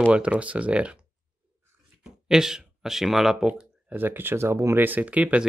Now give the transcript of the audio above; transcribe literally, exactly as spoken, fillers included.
Volt rossz azért. És a sima lapok, ezek is az album részét képezik.